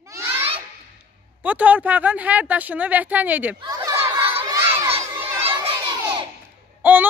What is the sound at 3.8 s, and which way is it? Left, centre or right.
Children playing, right.